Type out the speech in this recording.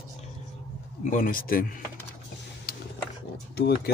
Bueno, tuve que